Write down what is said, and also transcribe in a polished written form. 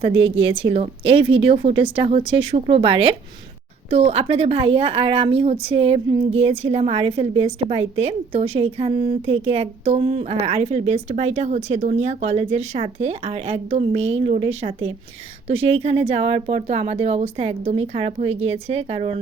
দিয়ে গিয়েছিল। এই ভিডিও ফুটেজটা হচ্ছে শুক্রবারের। তো আপনাদের ভাইয়া আর আমি হচ্ছে গিয়েছিলাম আরএফএল বেস্ট বাইতে। তো সেইখান থেকে একদম আরএফএল বেস্ট বাইটা হচ্ছে দনিয়া কলেজের সাথে আর একদম মেইন রোডের সাথে। তো সেইখানে যাওয়ার পর তো আমাদের অবস্থা একদমই খারাপ হয়ে গিয়েছে, কারণ